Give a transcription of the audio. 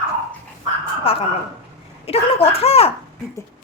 পা কামড়ালো, এটা কোনো কথা?